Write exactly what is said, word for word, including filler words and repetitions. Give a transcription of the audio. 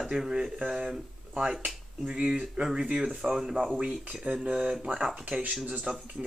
Doing um, like reviews, a review of the phone in about a week, and uh, like applications and stuff you can get.